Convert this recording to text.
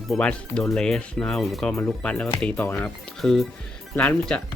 บัสโดเลสนะครับผมก็มาลุกบัสแล้วก็ตีต่อนะครับ คือร้านมันจะ